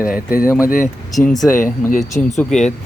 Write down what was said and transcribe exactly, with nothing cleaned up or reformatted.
आहे. त्याच्यामध्ये चिंच आहे, म्हणजे चिंचुके आहेत.